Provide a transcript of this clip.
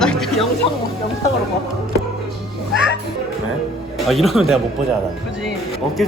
영상으로 봐. 네? 아, 이러면 내가 못 보잖아. 그지? 어깨.